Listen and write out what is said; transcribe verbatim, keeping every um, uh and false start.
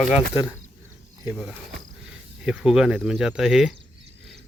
बघाल तर हे बघा, हे फुगाण आहेत, म्हणजे आता हे.